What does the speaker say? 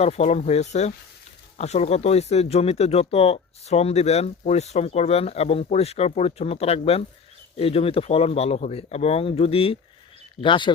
ফলন হয়েছে। আসল কথা হয়েছে, জমিতে যত শ্রম দিবেন, পরিশ্রম করবেন এবং পরিষ্কার পরিচ্ছন্নতা রাখবেন, এই জমিতে ফলন ভালো হবে। এবং যদি ঘাসের